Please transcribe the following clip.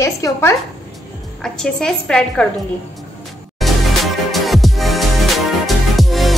इसके ऊपर अच्छे से स्प्रेड कर दूंगी।